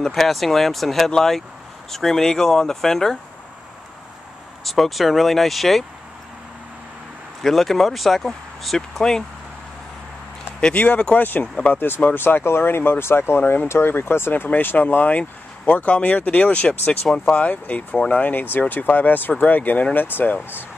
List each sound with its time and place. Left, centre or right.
0.0 s speech: centre
4.6 s speech: centre
7.4 s speech: centre
10.8 s speech: left
11.1 s speech: left
13.4 s speech: left
18.3 s speech: left